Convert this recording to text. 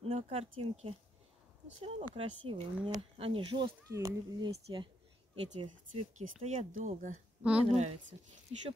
На картинке. Но все равно красивые. У меня они жесткие листья, эти цветки стоят долго. Мне нравится. Еще.